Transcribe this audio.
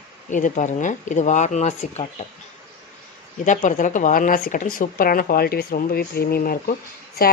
இது பாருங்கள், இது வாரணாசி காட்டன். இதை பொறுத்தளவுக்கு வாரணாசி காட்டன் சூப்பரான குவாலிட்டி வைஸ் ரொம்பவே ப்ரீமியமாக இருக்கும்.